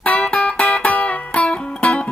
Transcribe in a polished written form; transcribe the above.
(no speech)